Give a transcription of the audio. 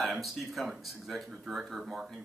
I'm Steve Cummings, Executive Director of Marketing.